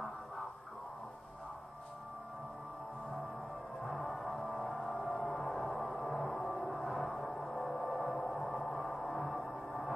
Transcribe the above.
Not allowed to go home now.